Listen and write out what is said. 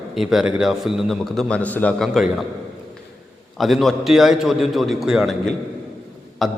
ഈ പാരഗ്രാഫിൽ നിന്ന് നമുക്കിത് മനസ്സിലാക്കാൻ കഴിയണം. അതിൽ നിന്ന് ഒറ്റയായ ചോദ്യം ചോദിക്കുകയാണെങ്കിൽ,